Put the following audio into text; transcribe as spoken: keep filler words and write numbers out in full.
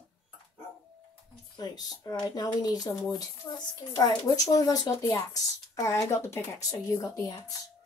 Thanks. Alright, now we need some wood. Let's go. Alright, which one of us got the axe? Alright, I got the pickaxe, so you got the axe.